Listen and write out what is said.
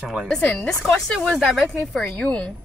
Like, listen, this question was directly for you.